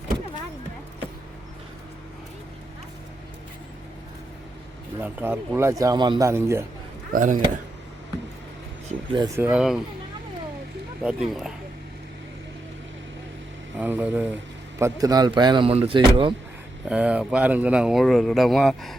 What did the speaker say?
எல்லாம் கார் ஃபுல்லாக சாமான் தான் இங்கே பாருங்க. சூட்கேஸுகள் பார்த்தீங்களா? நாங்கள் ஒரு 10 நாள் பயணம் ஒன்று செய்கிறோம். பாருங்க, நாங்கள் ஒரு ஒரு இடமா.